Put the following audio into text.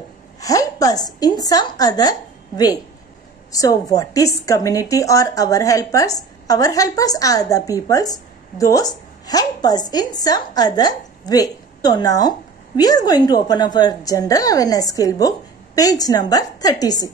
Help us in some other way. So what is community or our helpers? Our helpers are the peoples, those help us in some other way. So now we are going to open up our General Awareness Skill book, page number 36.